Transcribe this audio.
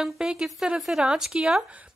पे किस तरह से राज किया।